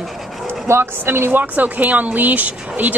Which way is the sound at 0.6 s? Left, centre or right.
Right.